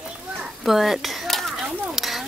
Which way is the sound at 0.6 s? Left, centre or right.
Centre.